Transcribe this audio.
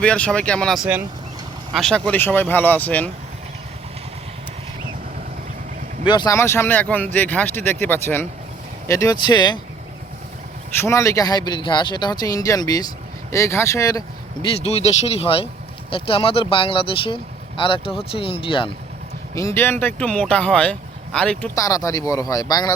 বিয়ার সবাই কেমন আছেন? আশা করি সবাই ভালো আছেন। বিয়ার্স, আমার সামনে এখন যে ঘাসটি দেখতে পাচ্ছেন এটি হচ্ছে সোনালিকা হাইব্রিড ঘাস। এটা হচ্ছে ইন্ডিয়ান বীজ। এই ঘাসের বীজ দুই দেশেরই হয়, একটা আমাদের বাংলাদেশের আর একটা হচ্ছে ইন্ডিয়ান। ইন্ডিয়ানটা একটু মোটা হয় আর একটু তাড়াতাড়ি বড় হয়।